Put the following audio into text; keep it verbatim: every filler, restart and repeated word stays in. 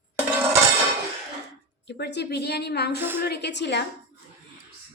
এরপর যে বিরিয়ানি মাংসগুলো রেখেছিলাম।